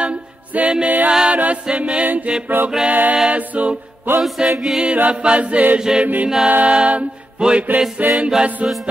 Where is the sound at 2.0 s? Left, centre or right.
Right.